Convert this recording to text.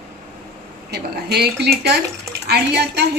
हे बघा, हे 1 लिटर. आणि आता हे